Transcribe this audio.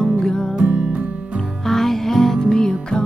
Girl, I had me a